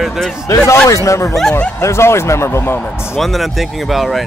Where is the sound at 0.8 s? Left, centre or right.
Left.